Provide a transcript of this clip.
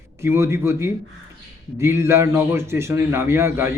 কিমধিপতি দিলদারনগর স্টেশনে নামিয়া।